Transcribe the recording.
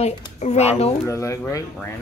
Randall. Raul Allegre.